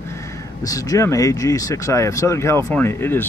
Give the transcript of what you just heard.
This is Jim, AG6IF, Southern California. It is